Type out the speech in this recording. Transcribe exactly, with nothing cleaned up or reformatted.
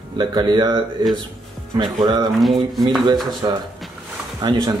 La calidad es mejorada muy mil veces a años anteriores.